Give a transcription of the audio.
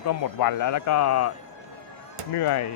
ก็หมดวันแล้วแล้วก็ เหนื่อย